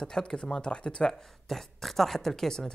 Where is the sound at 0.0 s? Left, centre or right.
Centre.